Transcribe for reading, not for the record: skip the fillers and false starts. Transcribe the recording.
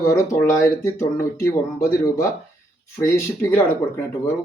വെറും 999 രൂപ ഫ്രീ ഷിപ്പിങ്ങിലാണ് കൊടുക്കുന്നത് കേട്ടോ. വെറും.